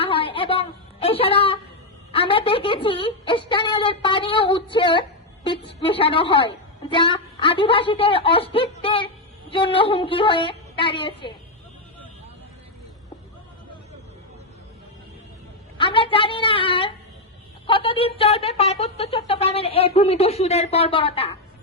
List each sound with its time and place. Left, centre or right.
0.0 s a sound: centre
2.1 s a woman's voice: centre
15.8 s a woman's voice: centre